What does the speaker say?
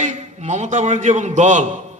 মমতা ব্যানার্জি এবং দল।